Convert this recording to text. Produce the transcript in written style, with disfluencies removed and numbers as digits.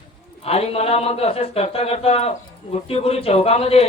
आणि मला मग असंच करता करता बुटीबोरी चौकामध्ये.